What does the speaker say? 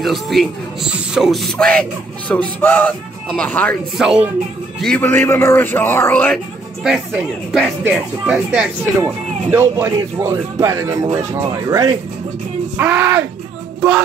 Angels feet. So sweet, so smooth. I'm a heart and soul. Do you believe in Marisha Harlett? Best singer, best dancer, best actress in the world. Nobody in this world is better than Marisha Harlett. You ready? I